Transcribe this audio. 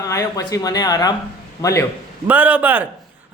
આવ્યો પછી મને આરામ મળ્યો. બરોબર.